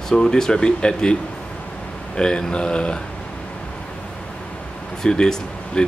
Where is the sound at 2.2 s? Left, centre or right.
Centre.